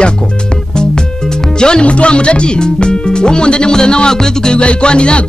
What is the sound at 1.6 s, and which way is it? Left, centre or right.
Speech, left.